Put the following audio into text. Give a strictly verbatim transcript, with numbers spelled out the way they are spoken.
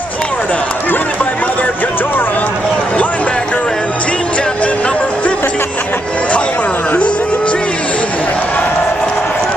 Florida, greeted by Mother Ghidorah, linebacker and team captain number fifteen, Palmer Saint Jean.